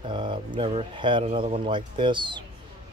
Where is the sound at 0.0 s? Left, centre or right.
Centre.